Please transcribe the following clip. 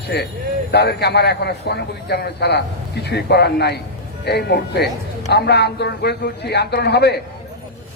তাদেরকে আমার এখন সহানুভূতি জানানো ছাড়া কিছুই করার নাই। এই মুহূর্তে আমরা আন্দোলন করে তুলছি, আন্দোলন হবে।